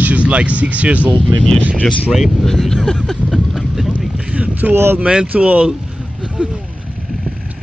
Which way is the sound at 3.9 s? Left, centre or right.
Right.